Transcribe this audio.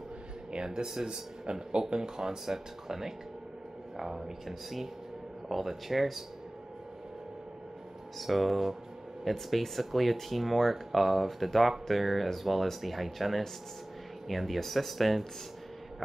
And this is an open concept clinic. You can see all the chairs. So it's basically a teamwork of the doctor as well as the hygienists and the assistants.